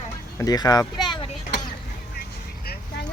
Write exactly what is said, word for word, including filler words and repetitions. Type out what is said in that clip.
สวัสดีครับ พี่แบมสวัสดีค่ะ